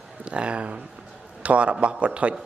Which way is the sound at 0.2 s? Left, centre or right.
Right.